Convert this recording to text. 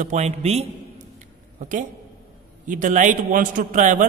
Point B. Okay, if the light wants to travel.